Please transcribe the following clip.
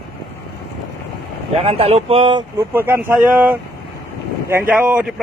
Jangan tak lupakan saya yang jauh di.